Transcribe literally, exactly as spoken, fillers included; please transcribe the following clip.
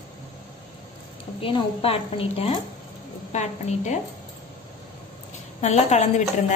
Okay, நான் உப்பு add பண்ணிட்டேன். உப்பு ஆட் பண்ணிவிட்டு நல்லா கலந்து விட்டுருங்க.